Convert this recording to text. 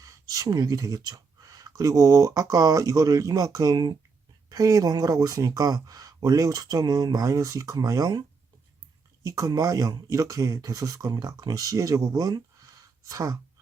16이 되겠죠. 그리고 아까 이거를 이만큼 평행이동한 거라고 했으니까 원래의 초점은 마이너스 2,0, 2,0 이렇게 됐었을 겁니다. 그러면 C의 제곱은 4.